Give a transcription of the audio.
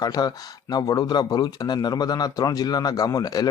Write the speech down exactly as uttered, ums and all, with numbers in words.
કાંઠાના વડોદરા, ભરૂચ અને નર્મદાના ત્રણ જિલ્લાના ગામોને એલર્ટ.